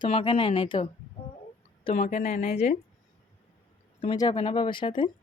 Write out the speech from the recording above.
তোমাকে নেয় নাই তো? তোমাকে নেয় নাই যে? তুমি যাবে না বাবার সাথে?